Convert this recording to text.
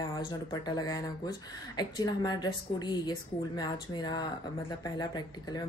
आज ना दुपट्टा लगाया ना कुछ। एक्चुअली हमारा ड्रेस कोड ही है स्कूल में। आज मेरा मतलब पहला प्रैक्टिकल है। मैं।